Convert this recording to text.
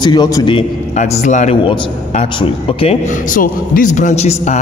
Posterior to the axillary what? Artery. Okay, so these branches are